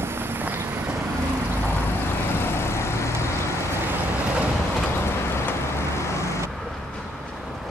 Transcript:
(no speech)